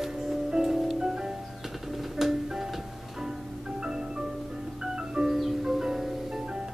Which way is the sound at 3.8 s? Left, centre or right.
Centre.